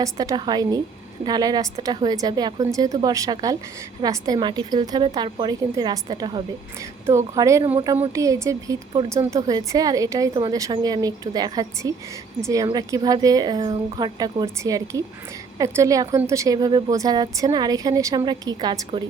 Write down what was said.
রাস্তাটা হয়নি, ঢালাই রাস্তাটা হয়ে যাবে। এখন যেহেতু বর্ষাকাল, রাস্তায় মাটি ফেলতে হবে, তারপরে কিন্তু রাস্তাটা হবে। তো ঘরের মোটামুটি এই যে ভিত পর্যন্ত হয়েছে, আর এটাই তোমাদের সঙ্গে আমি একটু দেখাচ্ছি যে আমরা কিভাবে ঘরটা করছি আর কি। অ্যাকচুয়ালি এখন তো সেইভাবে বোঝা যাচ্ছে না। আর এখানে এসে আমরা কি কাজ করি।